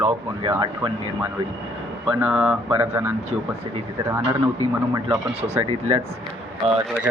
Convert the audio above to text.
Blog बनवूया, आठवण निर्माण होईल. पण बऱ्याच जणांची उपस्थिती तिथे राहणार नव्हती, म्हणून म्हटलं आपण सोसायटीतल्याच ध्वजा.